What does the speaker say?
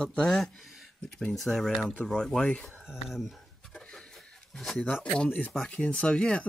Up there, which means they're round the right way. Obviously that one is back in. So yeah,